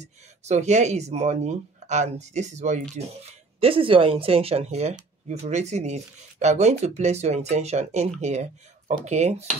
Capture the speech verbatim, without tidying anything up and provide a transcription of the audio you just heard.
So here is money, and this is what you do. This is your intention here. You've written it. You are going to place your intention in here, okay?